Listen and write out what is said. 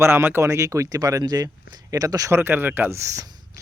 আবার আমাকে অনেকেই কইতে পারেন যে এটা তো সরকারের কাজ।